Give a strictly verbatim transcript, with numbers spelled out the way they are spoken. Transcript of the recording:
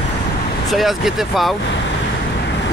Przejazd G T V.